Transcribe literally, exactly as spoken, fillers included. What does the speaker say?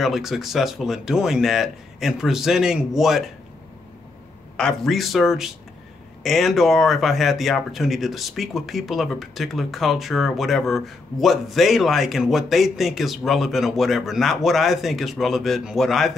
Fairly successful in doing that and presenting what I've researched, and or if I had the opportunity to speak with people of a particular culture or whatever, what they like and what they think is relevant or whatever, not what I think is relevant and what I think.